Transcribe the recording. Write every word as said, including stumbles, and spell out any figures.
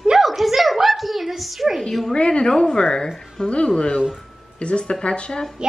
No, because they're walking in the street. You ran it over. Lulu. Is this the pet shop? Yeah.